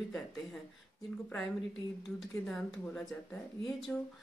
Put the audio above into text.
भी कहते हैं, जिनको प्राइमरी टीथ, दूध के दांत बोला जाता है। ये जो